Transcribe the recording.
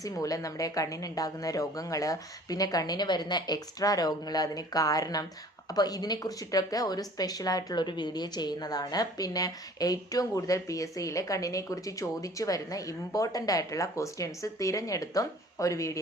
മൂലം നമ്മുടെ കണ്ണിനുണ്ടാകുന്ന രോഗങ്ങൾ, പിന്നെ കണ്ണിന് വരുന്ന എക്സ്ട്രാ രോഗങ്ങൾ, അതിന് കാരണം, അപ്പോൾ ഇതിനെക്കുറിച്ചിട്ടൊക്കെ ഒരു സ്പെഷ്യലായിട്ടുള്ളൊരു വീഡിയോ ചെയ്യുന്നതാണ്. പിന്നെ ഏറ്റവും കൂടുതൽ PSCയിൽ കണ്ണിനെക്കുറിച്ച് ചോദിച്ചു വരുന്ന ഇമ്പോർട്ടന്റ് ആയിട്ടുള്ള ക്വസ്റ്റ്യൻസ് തിരഞ്ഞെടുത്തും ഒരു വീഡിയോ.